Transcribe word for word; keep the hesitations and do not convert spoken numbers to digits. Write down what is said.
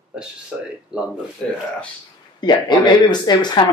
Let's just say London. Yeah. Yeah, it, it was it was Hammer.